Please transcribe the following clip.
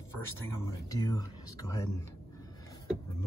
First thing I'm gonna do is go ahead and remove